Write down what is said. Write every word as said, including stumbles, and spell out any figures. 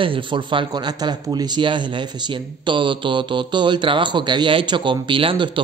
Del Ford Falcon hasta las publicidades de la F cien, todo, todo, todo, todo el trabajo que había hecho compilando estos.